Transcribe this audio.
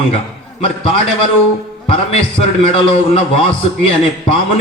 మరి తాడెవరు? పరమేశ్వరుడి మెడలో ఉన్న వాసుకి అనే పాముని.